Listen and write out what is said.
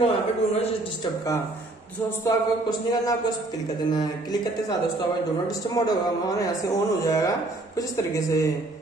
यहाँ पे do not disturb का। दोस्तों आपको कुछ नहीं करना, आपको इस पर क्लिक कर देना है। क्लिक करते साथ दोस्तों आपका do not disturb mode होगा हमारे यहाँ से ऑन हो जाएगा कुछ इस तरीके से।